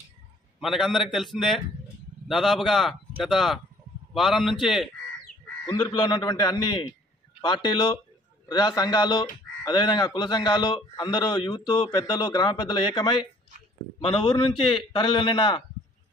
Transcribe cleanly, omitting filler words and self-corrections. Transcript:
మనకందరికి తెలిసిందే, దాదాపుగా గత వారం నుంచి కుందుర్పిలో ఉన్నటువంటి అన్ని పార్టీలు, ప్రజా సంఘాలు, అదేవిధంగా కుల సంఘాలు, అందరూ యూత్, పెద్దలు, గ్రామ పెద్దలు ఏకమై మన ఊరు నుంచి తరలి వెళ్ళిన.